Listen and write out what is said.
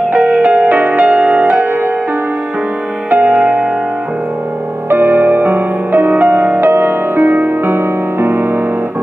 (no speech)